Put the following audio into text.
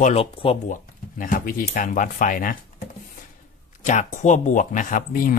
ขั้วลบขั้วบวกนะครับ วิธีการวัดไฟนะ จากขั้วบวกนะครับ วิ่ง